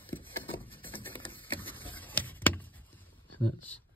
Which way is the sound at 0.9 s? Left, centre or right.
Centre.